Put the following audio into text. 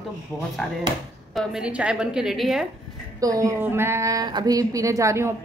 तो बहुत सारे हैं। मेरी चाय बन के रेडी है, तो मैं अभी पीने जा रही हूँ।